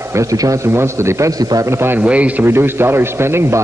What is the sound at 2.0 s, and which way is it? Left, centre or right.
Speech, centre.